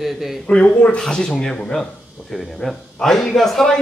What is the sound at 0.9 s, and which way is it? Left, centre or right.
Speech, centre.